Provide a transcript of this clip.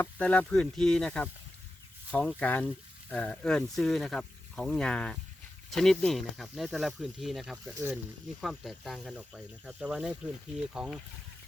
แต่ละพื้นที่นะครับ ของการเอื้นซื้อนะครับของหญ้า ชนิดนี้นะครับ ในแต่ละพื้นที่นะครับก็เอื้นมีความแตกต่างกันออกไปนะครับ แต่ว่าในพื้นที่ของ